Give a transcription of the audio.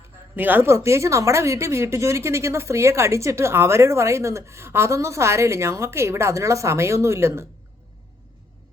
അത് പ്രത്യേകിച്ച് നമ്മുടെ വീട്ടിൽ വീട്ടുജോലിക്ക് നിൽക്കുന്ന സ്ത്രീയെ കടിച്ചിട്ട് അവരോട് പറയുന്നെന്ന് അതൊന്നും സാരമില്ല, ഞങ്ങൾക്ക് ഇവിടെ അതിനുള്ള സമയമൊന്നുമില്ലെന്ന്.